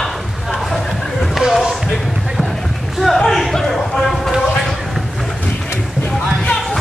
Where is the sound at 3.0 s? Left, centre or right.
Centre.